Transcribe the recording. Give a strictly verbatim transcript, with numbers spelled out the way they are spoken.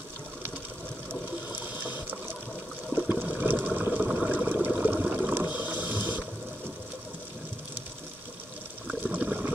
(no speech)